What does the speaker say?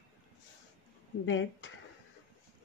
Bed.